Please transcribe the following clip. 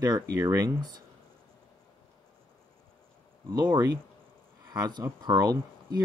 Their earrings. Lori has a pearl.